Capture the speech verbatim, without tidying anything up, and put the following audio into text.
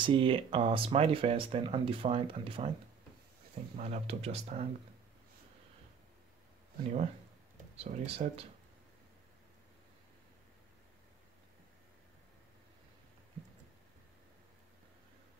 See a smiley face, then undefined, undefined. I think my laptop just hanged. Anyway, so reset.